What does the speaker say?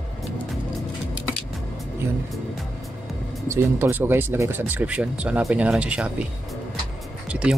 Yun. So yung tools ko guys, ilagay ko sa description. So hanapin nyo na lang sa Shopee. So ito yung